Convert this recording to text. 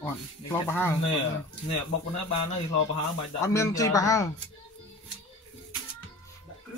អត់ស្លប្រហើ នេះបុកណាបានហើយស្លប្រហើបាច់ដាក់ អត់មានជីប្រហើ។